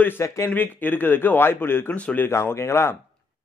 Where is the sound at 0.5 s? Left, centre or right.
Left.